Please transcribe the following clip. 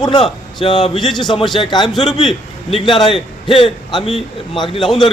पूर्ण विजेची समस्या कायमस्वरूपी निघणार आहे, हे आम्ही मागणी लावून धरली.